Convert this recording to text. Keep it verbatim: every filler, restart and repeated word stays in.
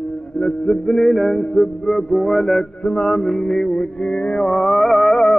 لا تسبني لا نسبك ولا تسمع مني وجيعة.